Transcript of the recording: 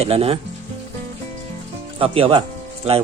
ร็จแล้วนะ ชอบเปรี้ยวป่ะ